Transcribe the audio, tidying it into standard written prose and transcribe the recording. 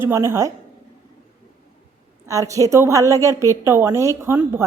মনে হয়, আর খেতেও ভাল লাগে, আর পেটটাও অনেকক্ষণ ভরা।